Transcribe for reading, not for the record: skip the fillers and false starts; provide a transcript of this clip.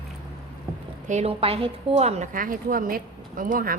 เทลงไปให้ท่วมนะคะ ให้ท่วมเม็ดมะม่วงหาว